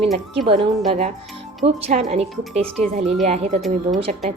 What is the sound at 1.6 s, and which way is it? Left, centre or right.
A woman's voice, right.